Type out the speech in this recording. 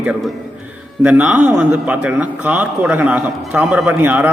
இந்த நாகம் வந்து பார்த்தீங்கன்னா கார்கோடக நாகம். தாமிரபரணி.